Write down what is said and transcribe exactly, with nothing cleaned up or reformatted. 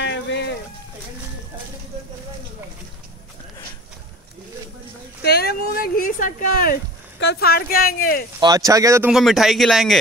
तेरे मुंह में घी शक्कर, कल फाड़ के आएंगे। और अच्छा किया तो तुमको मिठाई खिलाएंगे।